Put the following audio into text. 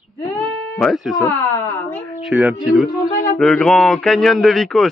Ouais, c'est ça. J'ai eu un petit doute. Le grand canyon de Vikos.